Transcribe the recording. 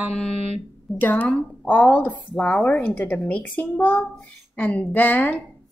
Dump all the flour into the mixing bowl and then